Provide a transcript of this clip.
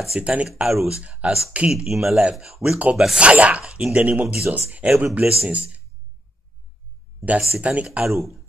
Satanic arrows has killed in my life, wake up by fire in the name of Jesus. Every blessings that satanic arrow.